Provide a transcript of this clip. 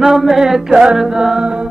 نمی‌کردم.